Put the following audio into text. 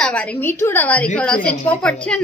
વાળી મીઠુડા વાળી ખવડાવશે. પોપટ છે ને.